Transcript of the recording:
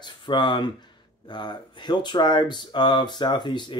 From hill tribes of Southeast